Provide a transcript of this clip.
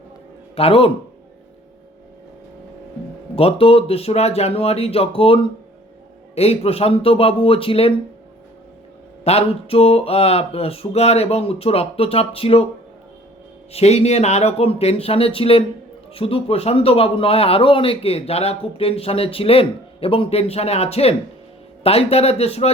কারণ গত 2রা জানুয়ারি যখন এই প্রশান্তবাবুও ছিলেন, তার উচ্চ সুগার এবং উচ্চ রক্তচাপ ছিল, সেই নিয়ে নানা রকম টেনশানে ছিলেন। শুধু প্রশান্তবাবু নয়, আরও অনেকে যারা খুব টেনশানে ছিলেন এবং টেনশানে আছেন, তাই তারা 3রা